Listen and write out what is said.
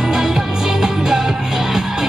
넘치는 걸.